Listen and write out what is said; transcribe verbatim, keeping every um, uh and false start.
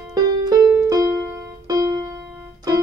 (no speech)